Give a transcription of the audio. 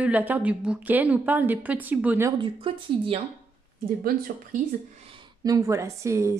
La carte du bouquet nous parle des petits bonheurs du quotidien, des bonnes surprises. Donc voilà, c'est